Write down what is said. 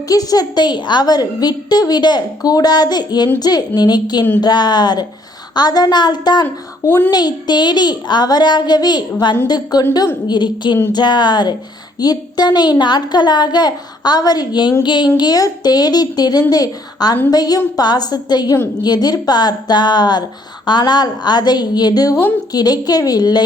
பொக்கிஷத்தை அவர் விட்டுவிடக் கூடாது என்று நினைக்கின்றார். அதனால்தான் உன்னை தேடி அவராகவே வந்து கொண்டும் இருக்கின்றார். இத்தனை நாட்களாக அவர் எங்கெங்கேயோ தேடி திரிந்து அன்பையும் பாசத்தையும் எதிர்பார்த்தார். ஆனால் அதை எதுவும் கிடைக்கவில்லை.